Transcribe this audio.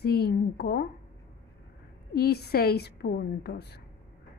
5 y 6 puntos.